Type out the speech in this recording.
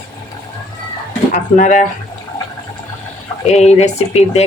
আপনারা এই রেসিপি।